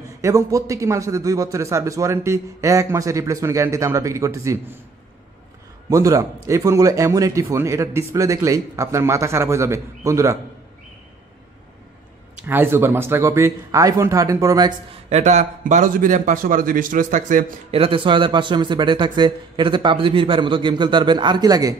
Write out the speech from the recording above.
এবং প্রত্যেকটি মালের সাথে 2 বছরের সার্ভিস ওয়ারেন্টি, 1 মাসের রিপ্লেসমেন্ট গ্যারান্টিতে আমরা বিক্রি করতেছি। বন্ধুরা, এই ফোনগুলো এমন একটি ফোন, এটা ডিসপ্লে দেখলেই আপনার মাথা খারাপ হয়ে যাবে। বন্ধুরা, high super master copy iPhone 13 Pro Max, এটা 12 GB RAM, 512 GB storage থাকছে। এটাতে 6500 এমএএইচ ব্যাটারি থাকছে। এটাতে পাবজি, ফ্রি ফায়ারের মতো গেম খেলতে পারবেন। আর কি লাগে?